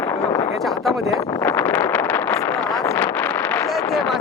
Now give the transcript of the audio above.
बघा, भाग्याच्या हातामध्ये आहे. मस्त आज मजा येते.